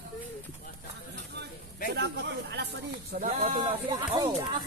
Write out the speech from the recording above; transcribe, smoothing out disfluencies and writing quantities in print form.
Sadaqatun ala sadiq. Sadaqatun ala sadiq. Oh.